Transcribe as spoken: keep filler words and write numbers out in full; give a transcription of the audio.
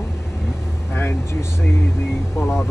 And you see the bollard.